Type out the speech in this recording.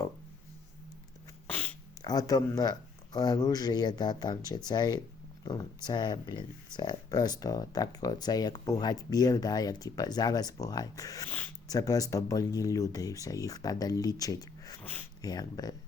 Атомне оружие, да, там, чи це, ну, це, блін, це просто так, це як пугать мир, да, як типа зараз пугать. Це просто больні люди, і все, їх треба лічити, якби.